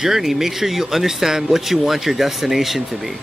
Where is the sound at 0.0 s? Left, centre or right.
Centre.